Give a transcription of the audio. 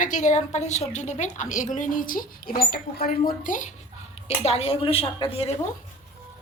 যে যেরকম পারেন সবজি নেবেন, আমি এগুলোই নিয়েছি। এবার একটা কুকারের মধ্যে এই ডালিয়াগুলো সবটা দিয়ে দেবো।